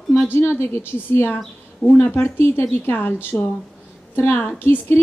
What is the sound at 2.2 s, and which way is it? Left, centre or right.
Speech, left.